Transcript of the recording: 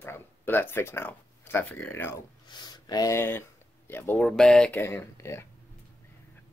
Problem. But that's fixed now, because I figured it out. And yeah, but we're back, and yeah.